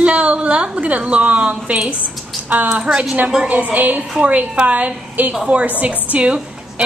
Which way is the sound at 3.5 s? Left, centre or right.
Right.